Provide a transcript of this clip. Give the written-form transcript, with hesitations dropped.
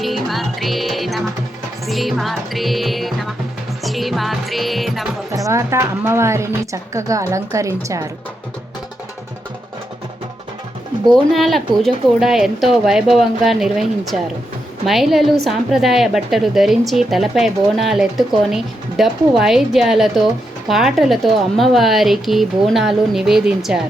శ్రీమాత్రే నమః. శ్రీమాత్రే నమః. శ్రీమాత్రే నమః. తర్వాత అమ్మవారిని చక్కగా అలంకరించారు. బోనాల పూజ కూడా ఎంతో వైభవంగా నిర్వహించారు. మహిళలు సాంప్రదాయ బట్టలు ధరించి తలపై బోనాలు ఎత్తుకొని డప్పు వాయిద్యాలతో, పాటలతో అమ్మవారికి బోనాలు నివేదించారు.